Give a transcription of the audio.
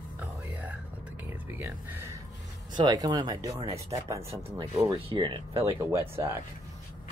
Oh yeah, let the games begin. So I come out of my door and I step on something like over here, and it felt like a wet sock.